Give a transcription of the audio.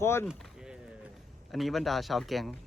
คน อันนี้บรรดาชาวแก๊ง